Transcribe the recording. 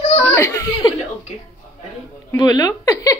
बोलो।